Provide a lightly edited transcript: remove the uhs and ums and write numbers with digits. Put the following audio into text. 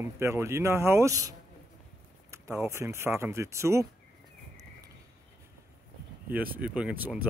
Berolina Haus. Daraufhin fahren Sie zu. Hier ist übrigens unser